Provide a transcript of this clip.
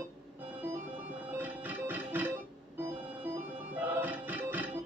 (no speech)